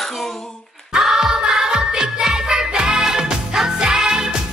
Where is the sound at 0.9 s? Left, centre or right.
Centre.